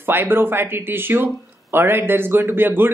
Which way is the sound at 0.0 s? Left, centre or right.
Right.